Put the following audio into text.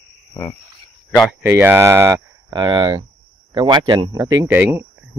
Rồi thì cái quá trình nó tiến triển.